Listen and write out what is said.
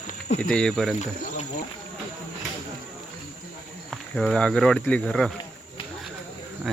इथे येईपर्यंत. हे बघा आगरवाडीतली घरं.